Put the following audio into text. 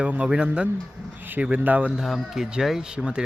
এবং অভিনন্দন। শ্রী বৃন্দাবন ধাম কি জয়, শ্রীমতী।